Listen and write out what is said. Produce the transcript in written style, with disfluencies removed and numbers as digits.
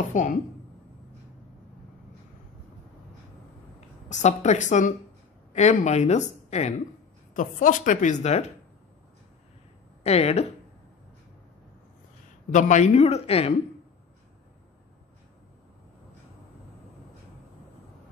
Form subtraction m minus n. The first step is that add the minuend m.